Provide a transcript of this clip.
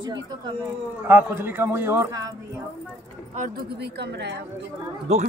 खुजली तो कम है। हाँ, खुजली कम हुई और? हाँ भैया, और दुख भी कम रहा है अब तो। दुख।